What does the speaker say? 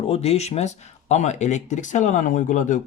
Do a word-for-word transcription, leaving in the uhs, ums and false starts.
O değişmez ama elektriksel alanın uyguladığı